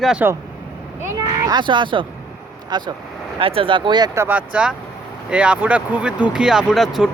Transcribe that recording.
আসো আসো আসো আসো। আচ্ছা যাক, ওই একটা বাচ্চা, এই আপুটা খুবই দুঃখী, আপুটা ছোট্ট।